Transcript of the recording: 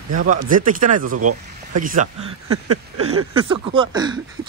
やば、絶対汚いぞそこ。萩さん。そこは。